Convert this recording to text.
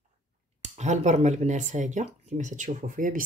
ها البرمة البنات هاهي كما تشوفوا فيها.